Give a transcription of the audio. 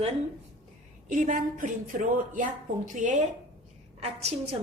일반 프린트로 약 봉투에 아침,